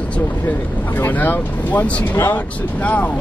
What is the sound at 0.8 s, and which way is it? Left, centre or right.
Speech, left.